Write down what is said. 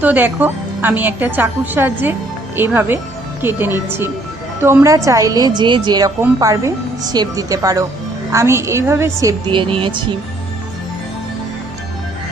তো দেখো, আমি একটা চাকুর সাহায্যে এইভাবে কেটে নিচ্ছি। তোমরা চাইলে যে যেরকম পারবে শেপ দিতে পারো। আমি এইভাবে শেপ দিয়ে নিয়েছি।